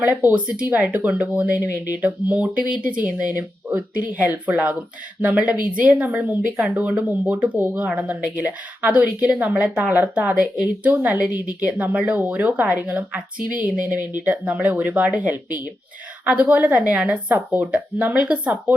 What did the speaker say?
നമ്മളെ പോസിറ്റീവായിട്ട് കൊണ്ടുപോകുന്നതിന് വേണ്ടിയിട്ട് മോട്ടിവേറ്റ് ചെയ്യുന്നതിനും ഒത്തിരി ഹെൽപ്ഫുൾ ആകും. നമ്മളുടെ വിജയം നമ്മൾ മുമ്പിൽ കണ്ടുകൊണ്ട് മുമ്പോട്ട് പോവുകയാണെന്നുണ്ടെങ്കിൽ അതൊരിക്കലും നമ്മളെ തളർത്താതെ ഏറ്റവും നല്ല രീതിക്ക് നമ്മളുടെ ഓരോ കാര്യങ്ങളും അച്ചീവ് ചെയ്യുന്നതിന് വേണ്ടിയിട്ട് നമ്മളെ ഒരുപാട് ഹെൽപ്പ് ചെയ്യും. അതുപോലെ തന്നെയാണ് സപ്പോർട്ട്. നമ്മൾക്ക് സപ്പോർട്ട്.